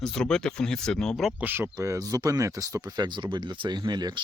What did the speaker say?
Зробити фунгіцидну обробку, щоб зупинити стоп-ефект, зробити для цієї гнилі.